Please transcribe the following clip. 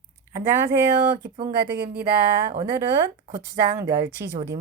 안녕하세요. 기쁨 가득입니다. 오늘은 고추장 멸치조림.